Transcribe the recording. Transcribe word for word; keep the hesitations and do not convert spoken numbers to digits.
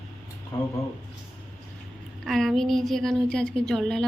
খাও খাও। আর আমি নিয়েছি এখানে হচ্ছে আজকে জল ঢালা।